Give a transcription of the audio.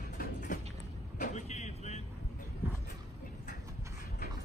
Quick hands, man.